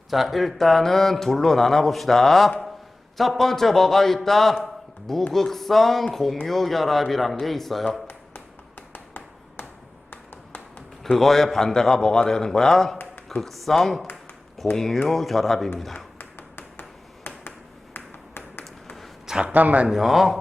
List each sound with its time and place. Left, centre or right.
0.1 s speech: centre
4.6 s a sound: centre
5.3 s speech: centre
8.9 s finger snapping: left
10.1 s a sound: left
11.0 s a man's voice: centre
16.1 s tap: left
17.9 s tap: left
19.3 s a man's voice: centre
19.5 s a man's voice: right
19.9 s speech: centre